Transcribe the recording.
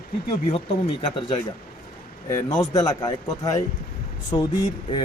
তৃতীয় বৃহত্তম মিকাতের জায়গা নজদ এলাকা। এক কথায় সৌদির